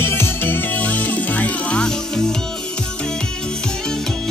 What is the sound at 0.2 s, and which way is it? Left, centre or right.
Music, left.